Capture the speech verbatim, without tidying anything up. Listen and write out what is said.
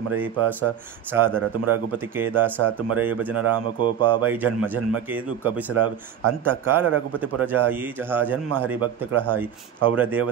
तुमरे पासा। सादर तुम रघुपति के दासा, तुमरे भजन राम को पावै। जन्म जन्म के दुख बिसरावै। अंत काल रघुपति पुर जाई, जहाँ जन्म हरि भक्त कहाई। और देव।